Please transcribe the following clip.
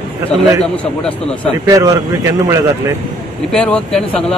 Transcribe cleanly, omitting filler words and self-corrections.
सगळ्यांचो आमकां सपोर्ट आसतलो. Repair work बी केन्ना म्हळ्यार जातलें? रिपेर वर्क तेणें सांगलां.